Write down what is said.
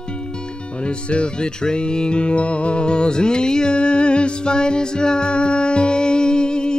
On his self-betraying walls in the earth's finest light.